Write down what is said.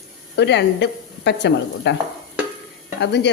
ഒരു 2 പച്ചമുളക് കേട്ടോ, അതും.